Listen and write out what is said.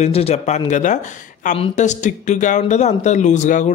గురించి చెప్పాను కదా, అంత స్ట్రిక్ట్గా ఉండదు, అంత లూజ్గా కూడా.